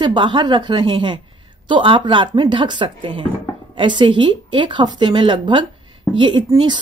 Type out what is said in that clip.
से बाहर रख रहे हैं तो आप रात में ढक सकते हैं। ऐसे ही एक हफ्ते में लगभग ये इतनी।